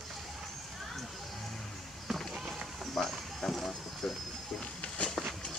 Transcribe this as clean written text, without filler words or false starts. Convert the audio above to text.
បាទកាមេរ៉ាស្ពើ។